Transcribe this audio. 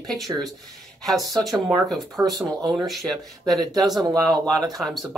Pictures has such a mark of personal ownership that it doesn't allow a lot of times the